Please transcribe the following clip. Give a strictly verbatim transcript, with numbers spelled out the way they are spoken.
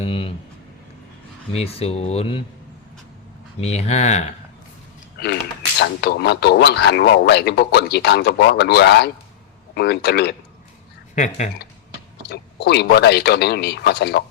ง มีศูนย์ มีห้า อืมสามตัวมาตัวว่างหันเว้าไว้ที่บ่กลกี่ทางจะบ่กันว่ามื่นตะเลือด คุยบ่ได้ตัวนี้นี่ว่าซั่นดอก